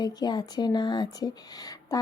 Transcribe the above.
কি আছে না আছে।